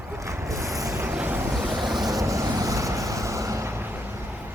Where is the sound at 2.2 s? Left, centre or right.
Right.